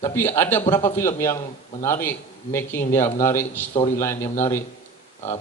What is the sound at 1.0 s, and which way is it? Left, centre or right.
A man's voice, centre.